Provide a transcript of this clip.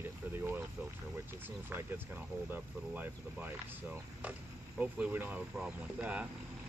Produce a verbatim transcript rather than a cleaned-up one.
It for the oil filter, which it seems like it's gonna hold up for the life of the bike. So hopefully we don't have a problem with that.